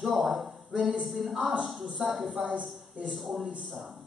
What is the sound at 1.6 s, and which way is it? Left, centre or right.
Speech, centre.